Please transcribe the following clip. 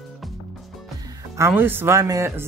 А мы с вами